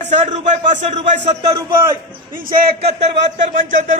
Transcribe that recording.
60 रुपये, 65 रुपये, 70 रुपये, 371, 72, 75.